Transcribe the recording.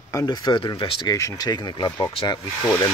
Under further investigation, taking the glove box out, we thought there